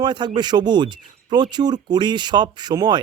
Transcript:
সময় থাকবে সবুজ, প্রচুর কুড়ি সব সময়।